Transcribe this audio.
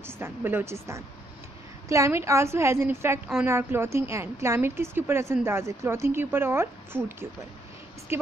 Balochistan. Climate also has an effect on our clothing and climate किसके ऊपर असरअंदाज है? Clothing के ऊपर और फूड के ऊपर। इसके।